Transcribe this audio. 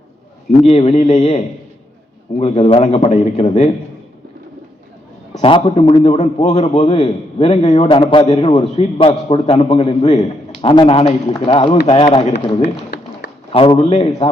இங்கே வெளியிலேயே உங்களுக்கு அது வழங்கப்பட இருக்கிறது. சாப்பிட்டு முடிந்தவுடன் போகிற போது வெறுங்கையோடு அனுப்பாதீர்கள், ஒரு ஸ்வீட் பாக்ஸ் கொடுத்து அனுப்புங்கள் என்று அண்ணன் ஆணையிட்டிருக்கிறார். அதுவும் தயாராக இருக்கிறது. அவர்கள் உள்ளே.